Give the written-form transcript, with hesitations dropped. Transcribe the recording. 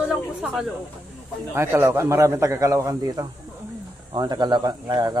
Lang po sa Caloocan. Ay, Caloocan. Maraming taga-Caloocan dito. Oo, taga-Caloocan. Taga.